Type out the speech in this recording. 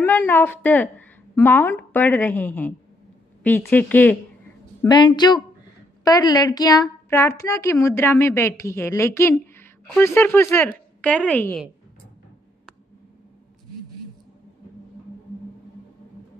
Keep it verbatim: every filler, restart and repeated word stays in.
Sermon of the mount पढ़ रहे हैं। पीछे के बेंचों पर लड़कियां प्रार्थना की मुद्रा में बैठी है, लेकिन खुसर फुसर कर रही है।